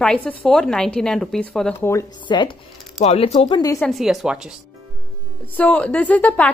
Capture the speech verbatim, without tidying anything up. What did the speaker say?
Price is four ninety-nine rupees for the whole set. Wow, let's open these and see a swatches. So this is the pack.